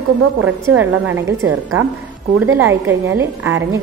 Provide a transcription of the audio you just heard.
കുറച്ച് വെള്ളം വേണമെങ്കിൽ ചേർക്കാം. കൂടുതലായി കഴിഞ്ഞാൽ അരഞ്ഞ്.